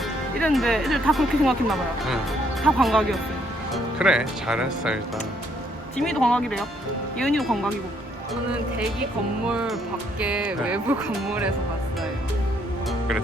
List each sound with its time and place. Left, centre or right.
0.3 s speech: centre
6.0 s speech: centre
9.5 s speech: centre